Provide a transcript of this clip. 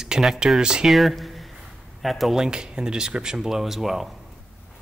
Connectors here at the link in the description below as well.